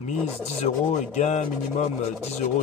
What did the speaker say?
Mise 10 euros et gain minimum 10 euros.